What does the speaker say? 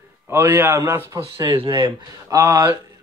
Oh yeah, I'm not supposed to say his name.